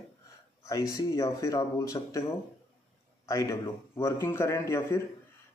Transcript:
IC या फिर आप बोल सकते हो IW, working current या फिर।